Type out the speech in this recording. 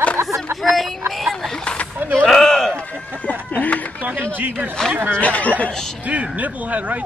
Supreme Menace. Fucking Jeepers Creepers. Dude, nipple head right.